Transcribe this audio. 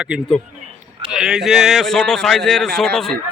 কিন্তু এই যে ছোট সাইজের ছোট।